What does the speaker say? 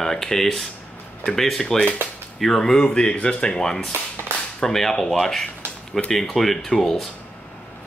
case. And basically, you remove the existing ones from the Apple Watch with the included tools.